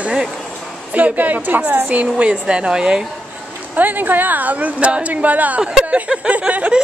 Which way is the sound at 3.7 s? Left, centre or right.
Right.